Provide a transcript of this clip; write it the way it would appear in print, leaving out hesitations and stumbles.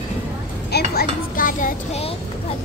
Everyone's got a take.